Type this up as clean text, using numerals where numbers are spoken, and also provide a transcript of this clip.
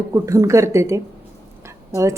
कुठून करते ते.